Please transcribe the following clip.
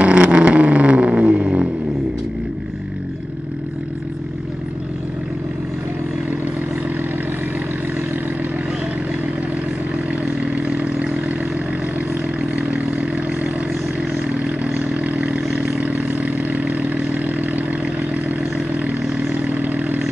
(no speech)